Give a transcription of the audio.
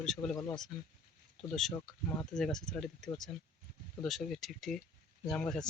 সকলে ভালো আছেন। তো দর্শক, আমার হাতে যে গাছের চারাটি দেখতে পাচ্ছেন, তো দর্শক, এটি একটি জাম গাছের।